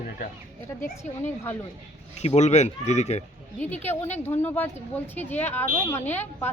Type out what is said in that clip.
এটা দেখছি অনেক ভালোই। কি বলবেন দিদিকে? দিদিকে অনেক ধন্যবাদ বলছি যে আরও মানে।